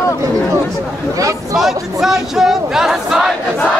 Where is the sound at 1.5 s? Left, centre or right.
Centre.